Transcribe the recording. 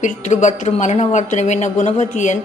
పితృభర్తృ మరణ వార్తను విన్న గుణవతి.